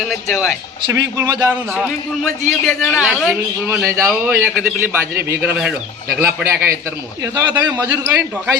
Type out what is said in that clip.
જ જવાય. સ્વિમિંગ પુલમાં જવાનું ના. સ્વિમિંગ પુલમાં જઈએ બે જણા, હાલો. સ્વિમિંગ પુલમાં નહીં જાવ, એના કરતા પેલી બાજરી ભેગી કરવા હેડો, ઢગલા પડ્યા કાંઈ ખેતરમાં. એ તો તમે મજૂર કરીને ઢોકાઈ.